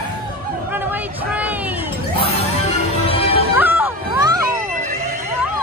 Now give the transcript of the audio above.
Runaway train! Oh, whoa!